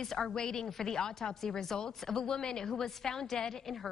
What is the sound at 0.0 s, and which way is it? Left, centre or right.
A woman's voice, centre.